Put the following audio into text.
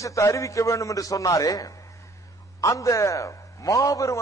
அறிவிக்க வேண்டும் என்று சொன்னாரே, அந்த மாபெரும்.